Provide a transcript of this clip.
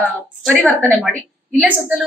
ಪರಿವರ್ತನೆ ಮಾಡಿ ಇಲ್ಲೇ ಸುತ್ತಲೂ.